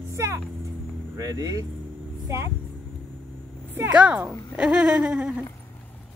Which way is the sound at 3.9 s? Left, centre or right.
Centre.